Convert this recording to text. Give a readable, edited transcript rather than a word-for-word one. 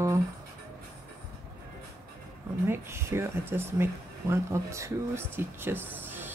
I'll make sure I just make 1 or 2 stitches.